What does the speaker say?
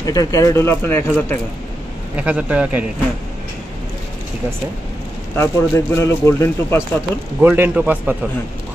এটার ক্যারেট হলো আপনার 1000 টাকা। 1000 টাকা ক্যারেট। হ্যাঁ। ঠিক আছে। তারপরে দেখবেন হলো গোল্ডেন টোপাস পাথর। গোল্ডেন টোপাস পাথর। হ্যাঁ।